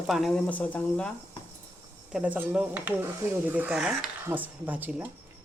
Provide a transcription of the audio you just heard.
पाण्यामध्ये मसाला चांगला त्याला चांगलं उकळी होऊ देते त्याला भाजीला.